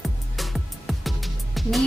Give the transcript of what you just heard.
Ini.